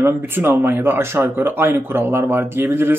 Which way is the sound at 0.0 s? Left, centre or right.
Right.